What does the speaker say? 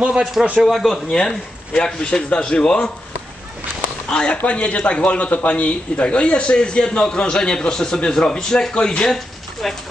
Hamować proszę łagodnie, jakby się zdarzyło. A jak pani jedzie tak wolno, to pani i tak. No i jeszcze jest jedno okrążenie, proszę sobie zrobić. Lekko idzie? Lekko.